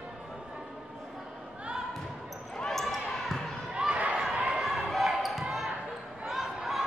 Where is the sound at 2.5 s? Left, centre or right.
Centre.